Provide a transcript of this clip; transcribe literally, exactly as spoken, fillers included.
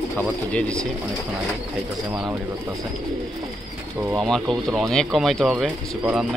খাবার তো দিয়ে দিছি অনেকক্ষণ আগে, খাইতেছে, মারামারি করতেছে। তো আমার কবুতর অনেক কমাইতে হবে, কিছু করার নাই।